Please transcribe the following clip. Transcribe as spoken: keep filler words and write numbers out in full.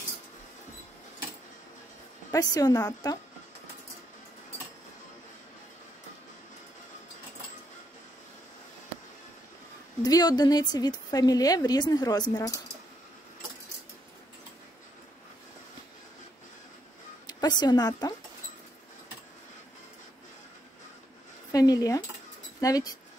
Пасіоната. Дві одиниці від Фемілє в різних розмірах. Пасіоната. Фемілє. Навіть